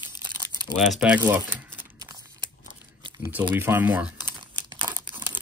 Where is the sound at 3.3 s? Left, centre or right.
Centre.